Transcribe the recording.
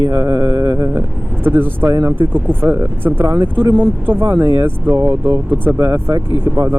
Wtedy zostaje nam tylko kufer centralny, który montowany jest do CBF-ek i chyba